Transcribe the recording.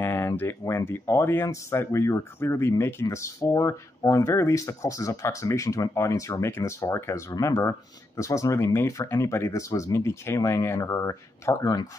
And when the audience that you were clearly making this for, or in very least the closest approximation to an audience you were making this for, because remember, this wasn't really made for anybody. This was Mindy Kaling and her partner in